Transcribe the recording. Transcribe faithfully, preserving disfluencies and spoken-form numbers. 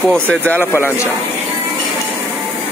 פה עושה את זה על הפלנצ'ה.